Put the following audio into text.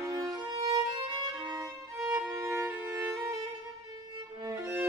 (no speech)